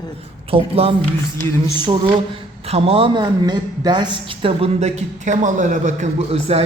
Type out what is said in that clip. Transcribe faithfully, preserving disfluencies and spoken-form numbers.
Toplam yüz yirmi soru. Tamamen M E P ders kitabındaki temalara bakın, bu özel.